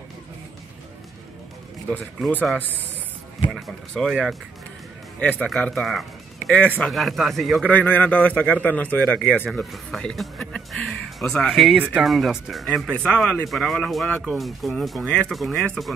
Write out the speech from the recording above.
Dos exclusas, buenas contra Zodiac. Esta carta, esa carta, si yo creo que no hubieran dado esta carta, no estuviera aquí haciendo profile. O sea, Heavy Storm Duster. Empezaba, le paraba la jugada con esto, con esto, con